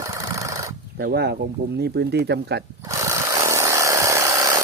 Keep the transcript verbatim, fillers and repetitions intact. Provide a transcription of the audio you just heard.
แต่ว่าของผมนี่พื้นที่จำกัด